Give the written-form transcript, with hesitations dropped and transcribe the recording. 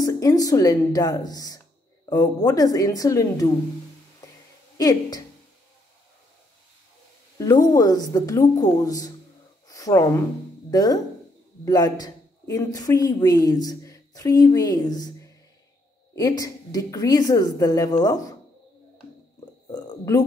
Insulin does. What does insulin do? It lowers the glucose from the blood in three ways. Three ways. It decreases the level of glucose.